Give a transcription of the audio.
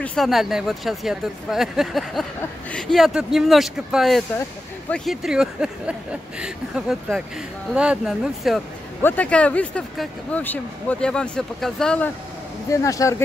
Персональной. Вот сейчас я тут немножко похитрю. Вот так. Ладно, ну все. Вот такая выставка. В общем, вот я вам все показала, где наша организация.